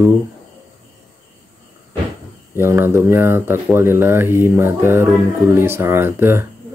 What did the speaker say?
Yang nantumnya taqwa lillahi madarun kulli sa'adah.